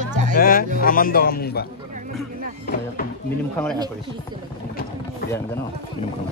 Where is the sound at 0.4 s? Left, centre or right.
Left.